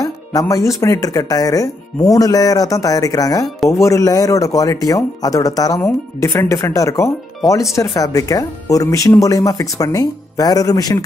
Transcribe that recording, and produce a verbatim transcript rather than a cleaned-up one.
நம்ம யூஸ் பண்ணிட்டு இருக்க டயரு மூணு லேயராக தான் தயாரிக்கிறாங்க. ஒவ்வொரு லேயரோட குவாலிட்டியும் அதோட தரமும் டிஃப்ரெண்ட் டிஃப்ரெண்ட்டாக இருக்கும். பாலிஸ்டர் ஃபேப்ரிக்கை ஒரு மிஷின் மூலியமா ஃபிக்ஸ் பண்ணி வேறொரு மிஷின்.